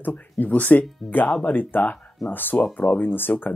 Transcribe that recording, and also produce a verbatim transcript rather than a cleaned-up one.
E você gabaritar na sua prova e no seu caderno.